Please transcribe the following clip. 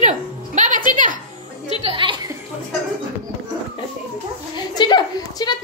बाबा छिटो छिटो छिटो छिटो।